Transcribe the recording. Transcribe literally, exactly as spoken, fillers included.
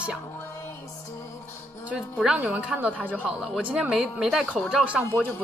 响，就不让你们看到它就好了。我今天没没戴口罩上播就不。